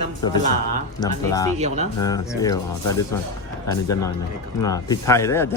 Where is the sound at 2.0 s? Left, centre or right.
Centre.